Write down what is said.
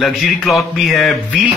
Luxury cloth भी है, wheel.